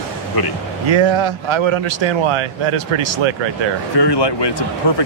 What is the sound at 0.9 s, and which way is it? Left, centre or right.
Speech, right.